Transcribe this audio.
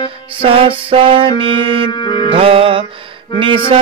सा सा नि धा नि सा।